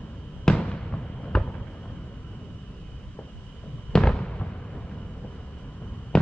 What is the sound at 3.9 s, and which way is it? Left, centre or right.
Fireworks, left.